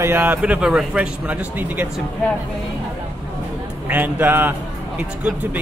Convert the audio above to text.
A bit of a refreshment. I just need to get some caffeine, and it's good to be.